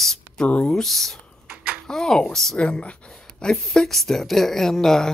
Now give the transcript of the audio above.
Spruce house, and I fixed it. And